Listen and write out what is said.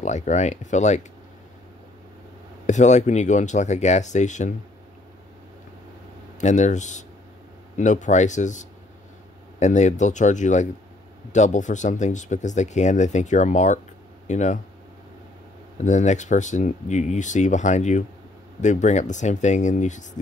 Like, right? It felt like when you go into like a gas station and there's no prices and they'll charge you like double for something just because they can. They think you're a mark, you know? And then the next person you see behind you, they bring up the same thing and you